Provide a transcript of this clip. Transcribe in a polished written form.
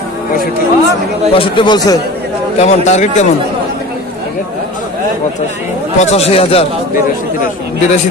65 বলছে। কেমন টার্গেট কেমন? 85,000, 82।